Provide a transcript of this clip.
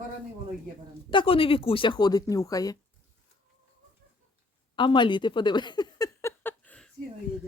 Барани, воно є барани. Так он і Вікуся ходить, нюхає. А малі, ти подиви. Сіно їдять.